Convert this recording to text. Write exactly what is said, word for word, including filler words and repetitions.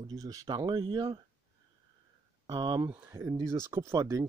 Diese Stange hier ähm, in dieses Kupferding.